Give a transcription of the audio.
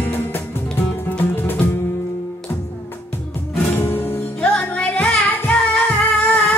Yo no era yo.